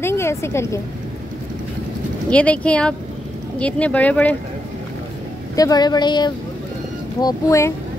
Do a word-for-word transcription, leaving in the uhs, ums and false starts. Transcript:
देंगे ऐसे करके। ये देखें आप, ये इतने बड़े बड़े इतने बड़े बड़े ये भोपू हैं।